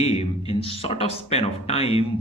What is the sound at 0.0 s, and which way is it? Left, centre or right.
Speech, centre.